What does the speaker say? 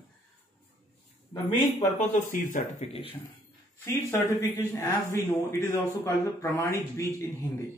The main purpose of seed certification. Seed certification, as we know, it is also called the Pramanit Beej in Hindi.